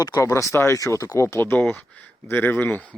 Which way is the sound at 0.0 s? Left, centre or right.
Left.